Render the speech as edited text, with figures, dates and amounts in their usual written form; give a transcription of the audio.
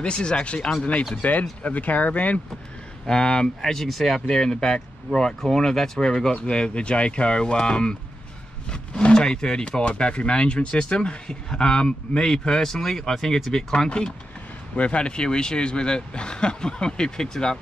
This is actually underneath the bed of the caravan. As you can see up there in the back right corner, that's where we've got the Jayco J35 battery management system. Me personally, I think it's a bit clunky. We've had a few issues with it when we picked it up.